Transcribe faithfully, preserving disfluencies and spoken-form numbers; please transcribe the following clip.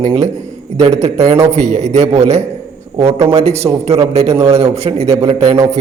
നിങ്ങൾ ഇതെടുത്ത് turn of ചെയ്യുക. ഇതേപോലെ automatic software update എന്ന് പറയുന്ന ഓപ്ഷൻ ഇതേപോലെ ടേൺ ഓഫ്.